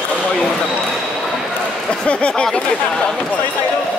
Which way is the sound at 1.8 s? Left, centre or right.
Left.